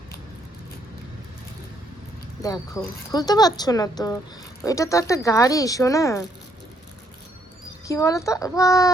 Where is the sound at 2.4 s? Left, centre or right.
Centre.